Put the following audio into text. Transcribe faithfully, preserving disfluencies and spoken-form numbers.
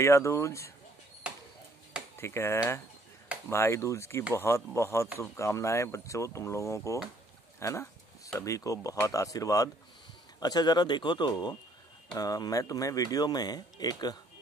भैया दूज, ठीक है, भाई दूज की बहुत बहुत शुभकामनाएं बच्चों तुम लोगों को, है ना, सभी को बहुत आशीर्वाद। अच्छा ज़रा देखो तो आ, मैं तुम्हें वीडियो में एक।